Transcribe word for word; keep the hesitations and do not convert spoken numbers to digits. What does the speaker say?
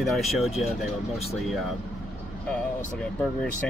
That I showed you, they were mostly, uh, uh, let's look at burgers,